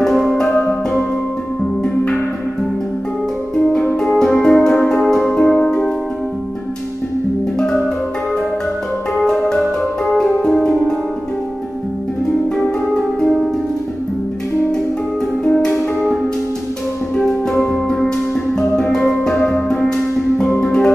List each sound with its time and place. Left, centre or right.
0.0 s music: centre
0.5 s music: left
3.5 s music: centre
7.5 s music: centre
9.1 s music: centre
10.3 s music: centre
12.9 s music: centre
15.4 s music: centre
17.1 s music: centre